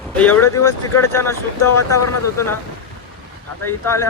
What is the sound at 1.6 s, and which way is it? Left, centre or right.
Speech, left.